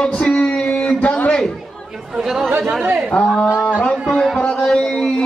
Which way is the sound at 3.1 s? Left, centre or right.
Left.